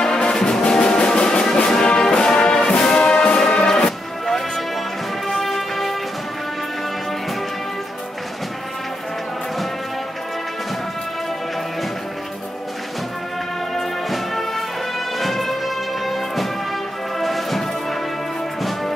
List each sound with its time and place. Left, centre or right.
0.0 s brass instrument: centre
5.4 s music: centre
14.0 s music: centre